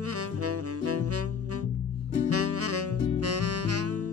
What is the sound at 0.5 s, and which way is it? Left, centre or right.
Saxophone, right.